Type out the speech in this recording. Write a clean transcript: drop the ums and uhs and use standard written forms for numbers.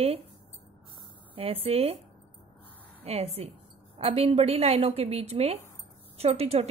ऐसे ऐसे। अब इन बड़ी लाइनों के बीच में छोटी छोटी।